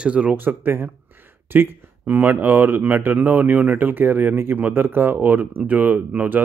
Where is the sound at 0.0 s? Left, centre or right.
Centre.